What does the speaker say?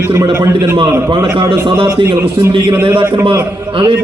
പണ്ഡിതന്മാർ, പാണക്കാട് സാദാത്യങ്ങൾ, മുസ്ലിം ലീഗിന്റെ നേതാക്കന്മാർ, അതേപോലെ.